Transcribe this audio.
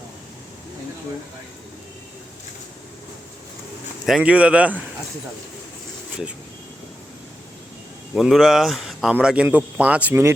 Thank you দাদা। বন্ধুরা, আমরা কিন্তু 5 মিনিট।